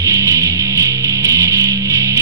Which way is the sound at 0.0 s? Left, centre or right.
Right.